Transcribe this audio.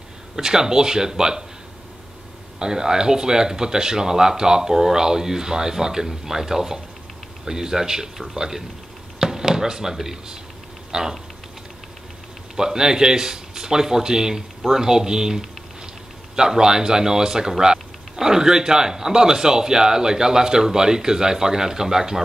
Which is kind of bullshit, but hopefully I can put that shit on my laptop, or I'll use my fucking telephone. I'll use that shit for fucking the rest of my videos. I don't know. But in any case, it's 2014. We're in Holguin. That rhymes, I know, it's like a rap. I'm having a great time. I'm by myself, yeah, like I left everybody because I fucking had to come back to my